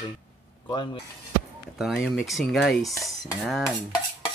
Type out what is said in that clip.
Kuan mo. Ito na yung mixing, guys. Ayan.